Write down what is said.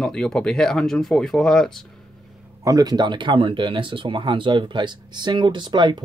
Not that you'll probably hit 144 Hertz. I'm looking down the camera and doing this, that's what my hand's over place. Single display port.